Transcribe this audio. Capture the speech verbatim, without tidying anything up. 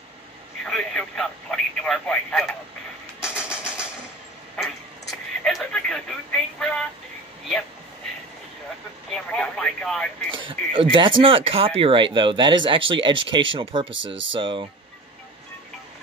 The joke's not funny anymore, boy. Shut up. Is this a Kahoot thing, bruh? Yep. Oh my god, dude. dude. That's not copyright, though. That is actually educational purposes, so...